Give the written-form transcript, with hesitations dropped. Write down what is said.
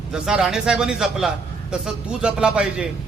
जसा राणेसाहेबांनी जपला तसं तू जपला पाहिजे.